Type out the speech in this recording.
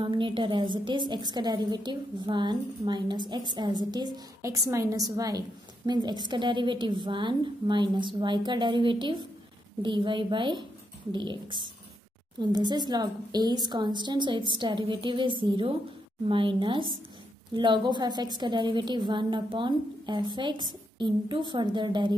Denominator as it is, x का derivative 1 minus x as it is, x minus y means x का derivative 1 minus y का derivative dy by dx, and this is log a is constant, so its derivative is 0 minus log of fx का derivative 1 upon fx into further derivative.